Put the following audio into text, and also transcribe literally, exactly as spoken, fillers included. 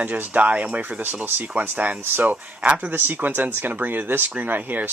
And just die and wait for this little sequence to end. So after the sequence ends, it's gonna bring you to this screen right here.